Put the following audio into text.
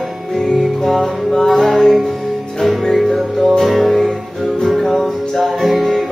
มีความหมายทำให้เธอโตเรียนรู้เข้าใจใน